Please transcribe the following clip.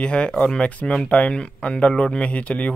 है और maximum time underload में ही चली।